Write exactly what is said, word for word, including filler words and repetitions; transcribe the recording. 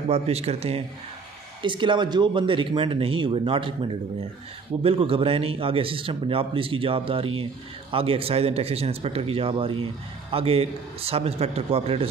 बात पेश करते हैं। इसके अलावा जो बंदे रिकमेंड नहीं हुए, not recommended हुए हैं, वो बिल्कुल घबराए नहीं। आगे असिस्टेंट पंजाब पुलिस की जॉब आ रही हैं, आगे excise and taxation inspector की जॉब आ रही हैं, आगे sub inspector cooperative.